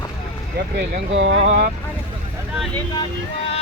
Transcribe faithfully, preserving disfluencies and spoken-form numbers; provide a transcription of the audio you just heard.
April લંગો.